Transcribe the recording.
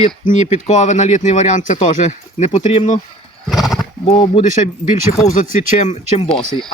Літні підкови на літній варіант це теж не потрібно, бо буде ще більше ковзатися, чим босий.